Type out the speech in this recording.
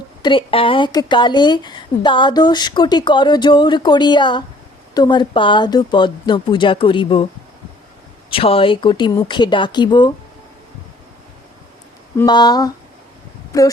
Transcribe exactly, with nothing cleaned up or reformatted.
একত্রে এক কালে দ্বাদশ কোটি করজোড় করিয়া তোমার পাদ পদ্ম পূজা করিব, ছয় কোটি মুখে ডাকিব মা।